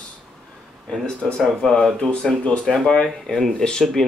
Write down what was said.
And this does have dual SIM, dual standby, and it should be